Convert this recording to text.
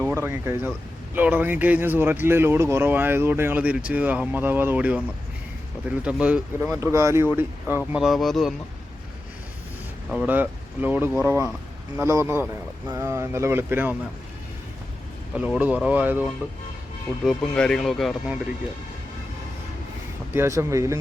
Load ഇറങ്ങിക്കഴിഞ്ഞ് സൂററ്റിൽ load കുറവായതുകൊണ്ട് ഞങ്ങൾ തിരിച്ച് അഹമ്മദാബാദ് ഓടി വന്നു. 150 കിലോമീറ്റർ കാലി ഓടി അഹമ്മദാബാദ് വന്നു. അവിടെ ലോഡ് കുറവാണ്. ഇന്നലെ വന്നതാണ് ഞങ്ങൾ, ഇന്നലെ വെളുപ്പിനെ വന്നതാണ്. അപ്പോൾ ലോഡ് കുറവായതുകൊണ്ട് ഫുഡ് വെപ്പും കാര്യങ്ങളൊക്കെ നടന്നുകൊണ്ടിരിക്കുക. അത്യാവശ്യം വെയിലും.